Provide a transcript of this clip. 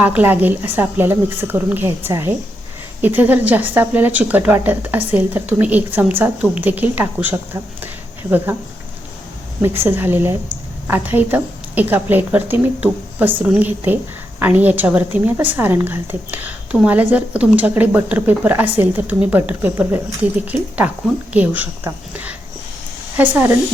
पाक लागेल असं आपल्याला मिक्स करून घ्यायचं आहे. इथे जर जास्त आपल्याला चिकट वाटत असेल तर तुम्ही 1 चमचा तूप देखील टाकू शकता. हे बघा, मिक्स झालेलं आहे. आता इथं एका प्लेटवरती मी तूप पसरून घेते आणि याच्यावरती मी आता सारण घालते. तुम्हाला जर तुमच्याकडे बटर पेपर असेल तर तुम्ही बटर पेपरवरती देखील टाकून घेऊ शकता. हे सारण.